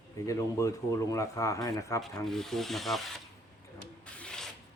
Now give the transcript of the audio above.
เดี๋ยวจะลงเบอร์โทรลงราคาให้นะครับทาง YouTube นะครับ